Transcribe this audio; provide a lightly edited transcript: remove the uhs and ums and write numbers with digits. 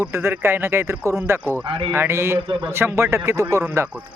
कुठं तरी काही ना काहीतरी करून दाखव आणि 100% तो करून दाखवतो.